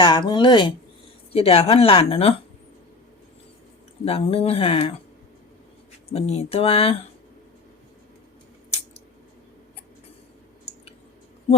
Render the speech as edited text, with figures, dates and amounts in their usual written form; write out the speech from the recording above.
าเมืองเลย เจดาพันล้านน่ะเนาะ ดัง15บัดนี้แต่ว่า